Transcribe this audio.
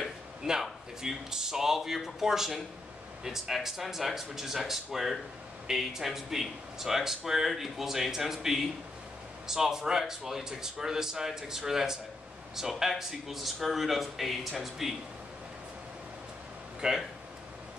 Now, if you solve your proportion, it's x times x, which is x squared, a times b. So x squared equals a times b. Solve for x, well, you take the square root of this side, take the square root of that side. So x equals the square root of a times b. Okay?